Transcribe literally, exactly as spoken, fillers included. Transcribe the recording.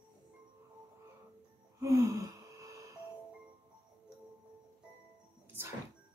Sorry.